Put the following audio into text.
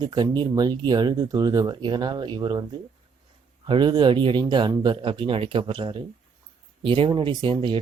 கண்ணீர் மல்கி அழுது தொழுதவர். இதனால் இவர் வந்து அழுது அடியடைந்த அன்பர் அப்படின்னு அழைக்கப்படுறாரு. இறைவனடி சேர்ந்த.